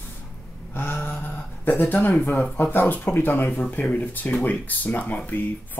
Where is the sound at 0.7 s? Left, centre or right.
Left.